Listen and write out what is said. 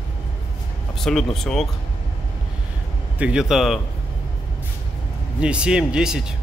Абсолютно все ок. Ты где-то дней 7-10.